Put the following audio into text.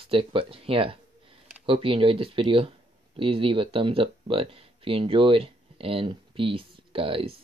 But yeah, hope you enjoyed this video. Please leave a thumbs up but if you enjoyed, and peace, guys.